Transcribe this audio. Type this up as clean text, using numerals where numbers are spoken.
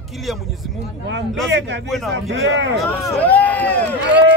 Akili ya Mwenyezi Mungu, lazima ukuwe na akili ya masomo.